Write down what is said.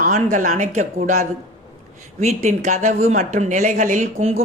ஆண்கள் அணைக்கக்கூடாது. வீட்டின் கதவு மற்றும் நிலைகளில் குங்கும.